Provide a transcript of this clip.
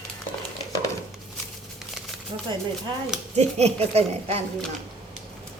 เราใส่ไม้พาย จริงก็ใส่ไม้พายพี่น้อง